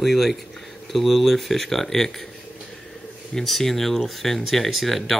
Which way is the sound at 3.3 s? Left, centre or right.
Centre.